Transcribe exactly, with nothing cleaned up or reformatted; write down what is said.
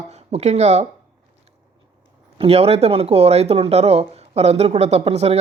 ముఖ్యంగా ఎవరైతే మనకు రైతులు ఉంటారో వారందరూ కూడా తప్పనిసరిగా.